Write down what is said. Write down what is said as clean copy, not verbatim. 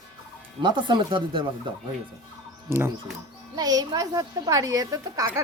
মাথার সামনে ধর দিতে হয় মাছ দাও, হয়ে গেছে। না। না, এই মাছ ধরতে পারি, এতে তো কাটা।